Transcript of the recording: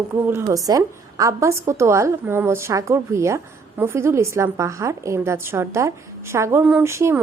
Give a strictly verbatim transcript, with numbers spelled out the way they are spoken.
মকবুল হোসেন, আব্বাস কোতোয়াল, মোহাম্মদ সাগর ভুইয়া, মফিদুল ইসলাম পাহাড়, এমদাদ সর্দার, সাগর মুন্সি।